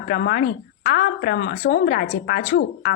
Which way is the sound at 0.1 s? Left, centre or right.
Left.